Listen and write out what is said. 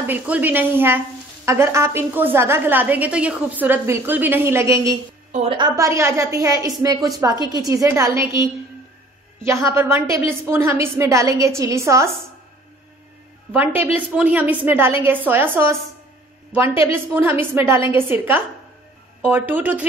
बिल्कुल भी नहीं है। अगर आप इनको ज्यादा गला देंगे तो ये खूबसूरत बिल्कुल भी नहीं लगेंगी। और अब बारी आ जाती है इसमें कुछ बाकी की चीजें डालने की। यहाँ पर 1 टेबलस्पून हम इसमें डालेंगे chilli sauce, 1 tablespoon ही हम इसमें डालेंगे soya sauce, 1 tablespoon हम इसमें डालेंगे सिरका और 2 to 3।